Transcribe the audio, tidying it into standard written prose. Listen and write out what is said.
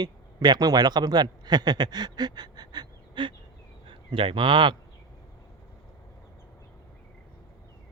แบกไม่ไหวแล้วครับเพื่อนๆ ใหญ่มาก